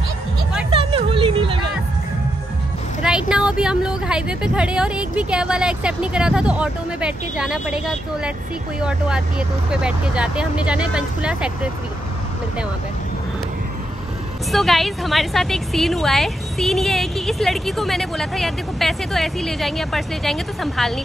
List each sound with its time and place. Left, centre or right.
0.7 s music: right
3.0 s a woman's voice: centre
9.7 s a woman's voice: centre
14.5 s a woman's voice: centre